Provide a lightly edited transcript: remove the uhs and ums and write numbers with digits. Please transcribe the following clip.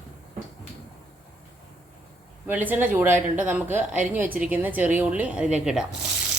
വെളിച്ചെണ്ണ ചൂടായിട്ടുണ്ട്. നമുക്ക് അരിഞ്ഞു വെച്ചിരിക്കുന്ന ചെറിയ ഉള്ളി അതിലേക്കിടാം.